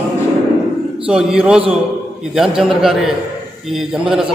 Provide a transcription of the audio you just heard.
So ఈరోజు ఈ ధ్యాన్ చంద్ర గారి ఈ జన్మదిన.